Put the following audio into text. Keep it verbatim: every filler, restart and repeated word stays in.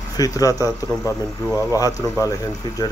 في ثلاثة طرمبة من جوا، واحد طرمبة الحين في.